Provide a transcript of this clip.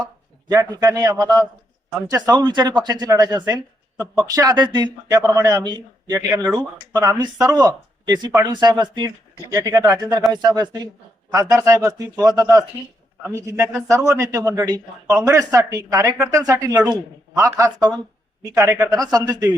ज्या ठिकाणी आम्हाला आमच्या समविचारी पक्षांची लढायची असेल तर पक्ष आदेश देईल त्याप्रमाणे आम्ही या ठिकाणी लढू. पण आम्ही सर्व केसी पाडवी साहेब असतील, या ठिकाणी राजेंद्र गावित साहेब असतील, खासदार साहेब असतील, सुहासदादा असतील, आम्ही जिल्ह्यातले सर्व नेते मंडळी काँग्रेससाठी, कार्यकर्त्यांसाठी लढू. हा खास करून मी कार्यकर्त्यांना संदेश देऊ.